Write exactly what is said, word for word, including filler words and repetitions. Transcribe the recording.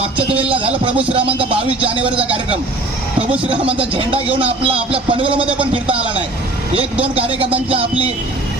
मागच्याच वेळेला झालं प्रभू श्रीरामांचा बावीस जानेवारीचा कार्यक्रम. प्रभू श्रीरामांचा झेंडा घेऊन आपला आपल्या पनवेलमध्ये पण फिरता आला नाही. एक दोन कार्यकर्त्यांच्या आपली.